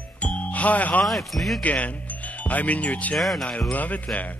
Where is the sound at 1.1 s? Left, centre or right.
Centre.